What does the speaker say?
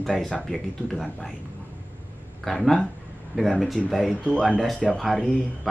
Mencintai subjek itu dengan baik. Karena dengan mencintai itu Anda setiap hari.